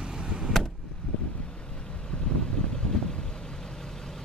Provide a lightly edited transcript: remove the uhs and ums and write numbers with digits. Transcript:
(no speech)